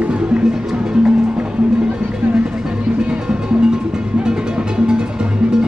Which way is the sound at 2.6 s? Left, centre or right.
Right.